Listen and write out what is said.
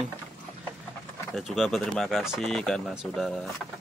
Saya juga berterima kasih karena sudah